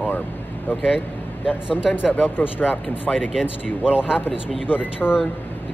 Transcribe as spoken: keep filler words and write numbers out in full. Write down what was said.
arm, okay? That, sometimes that Velcro strap can fight against you. What'll happen is when you go to turn, the